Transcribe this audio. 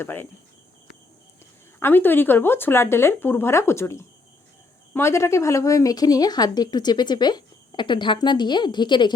পারেন। আমি তৈরি করব ছোলার ডালের পুরভরা কচুরি। ময়দাটাকে ভালোভাবে মেখে নিয়ে হাত দিয়ে একটু চেপে চেপে একটা ঢাকনা দিয়ে ঢেকে রেখে।